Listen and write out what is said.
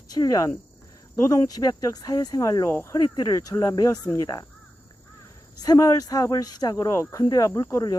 7년 노동집약적 사회생활로 허리띠를 졸라매었습니다. 새마을 사업을 시작으로 근대화 물꼬를.